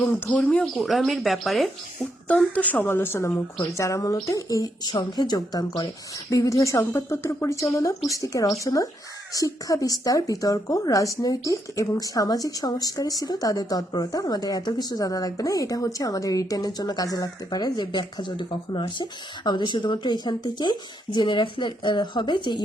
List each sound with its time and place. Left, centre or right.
0.3 s speech: centre
0.6 s speech: centre
2.0 s speech: centre; by 5.9 s left
6.3 s speech: left